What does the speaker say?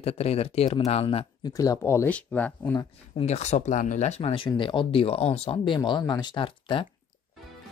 MetaTrader terminalini yuklab olish va unga hisoblarni ulash mana shunday oddiy va oson, bemalol mana shu tartibda.